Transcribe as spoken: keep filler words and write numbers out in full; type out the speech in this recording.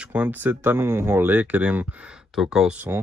Quando você tá num rolê querendo tocar o som.